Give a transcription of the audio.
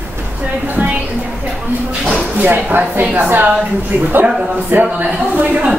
Should I put my jacket on? Yeah, I think that so. Completely. Oh, I'm sitting on it. Oh my god.